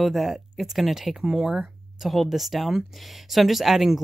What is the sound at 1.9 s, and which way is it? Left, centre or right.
Speech, centre.